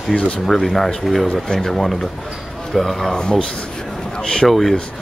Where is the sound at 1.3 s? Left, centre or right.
Centre.